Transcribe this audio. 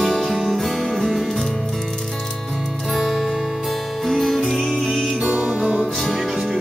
球、海色の地球。